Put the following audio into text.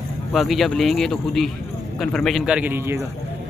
बाकी जब लेंगे तो खुद ही कंफर्मेशन करके लीजिएगा।